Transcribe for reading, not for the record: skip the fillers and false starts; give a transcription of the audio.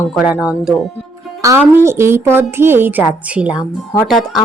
শঙ্করানন্দ। আমি এই পথ দিয়েই যাচ্ছিলাম। হঠাৎ।